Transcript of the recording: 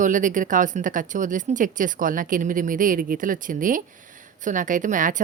Shoulder దగ్గర కావాల్సినంత ఖర్చు వదిలేసి చెక్ చేసుకోవాలి. నాకు 8 మీద 7 గీతలు వచ్చింది. సో నాకైతే మ్యాచ్.